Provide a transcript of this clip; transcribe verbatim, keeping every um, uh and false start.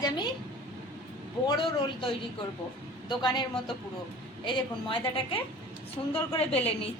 আমি বড় রোল তৈরি করব, দোকানের মতো পুরো। এই দেখুন, ময়দাটাকে সুন্দর করে বেলে নিচ্ছি।